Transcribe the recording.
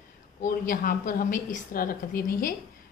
और यहाँ पर हमें इस तरह रख देनी है।